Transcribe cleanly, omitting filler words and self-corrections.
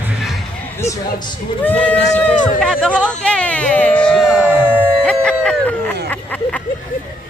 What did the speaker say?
Mr. Alex scored a point. That's the first Got the whole game.